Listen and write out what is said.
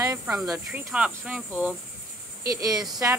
From the Treetop Swimming Pool. It is Saturday.